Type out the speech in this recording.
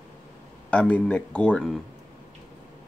I mean Nick Gordon.